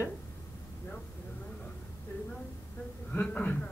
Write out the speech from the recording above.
No, it is not. It is not.